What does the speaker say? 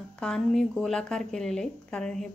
कान मी गोलाकार केलेले आहेत, कारण हे.